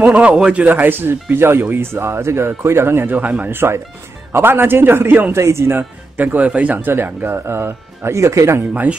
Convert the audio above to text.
的话，我会觉得还是比较有意思啊。这个盔甲穿起来之后还蛮帅的，好吧？那今天就利用这一集呢，跟各位分享这两个一个可以让你蛮。